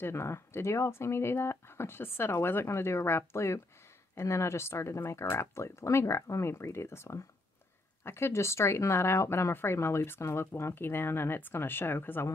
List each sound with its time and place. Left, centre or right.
0.0 s speech: left